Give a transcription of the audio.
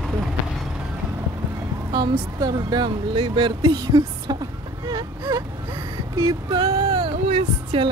Amsterdam Liberty Yusa. Kita wis jalan.